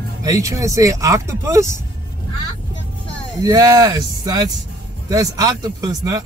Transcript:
Are you trying to say octopus? Octopus. Yes, that's octopus, not